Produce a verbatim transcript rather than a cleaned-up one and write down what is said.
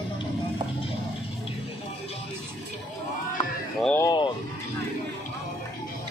On.